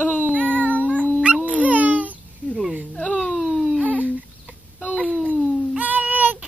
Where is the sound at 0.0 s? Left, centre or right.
Left.